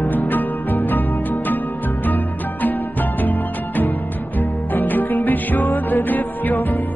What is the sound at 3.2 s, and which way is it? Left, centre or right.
Music, left.